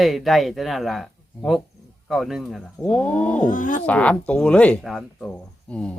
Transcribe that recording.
ได้แต่นั่นล่ะ691นั่นล่ะ โอ้สามตัวเลย สามตัว อืม